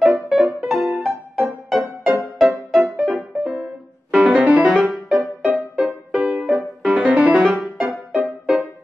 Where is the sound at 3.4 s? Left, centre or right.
Centre.